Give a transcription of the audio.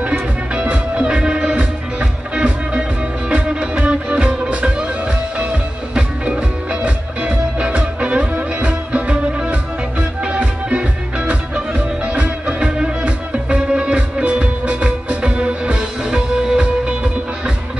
(no speech)